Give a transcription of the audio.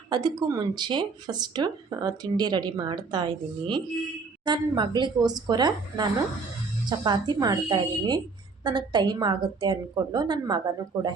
ಅದಕ್ಕೂ ಮುಂಚೆ ಫಸ್ಟು ತಿಂಡಿ ರೆಡಿ ಮಾಡ್ತಾ ಇದ್ದೀನಿ. ನನ್ನ ಮಗಳಿಗೋಸ್ಕರ ನಾನು ಚಪಾತಿ ಮಾಡ್ತಾಯಿದ್ದೀನಿ. ನನಗೆ ಟೈಮ್ ಆಗುತ್ತೆ ಅಂದ್ಕೊಂಡು ನನ್ನ ಮಗನೂ ಕೂಡ.